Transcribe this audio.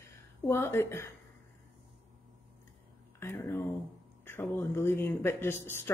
Well, I don't know, trouble in believing, but just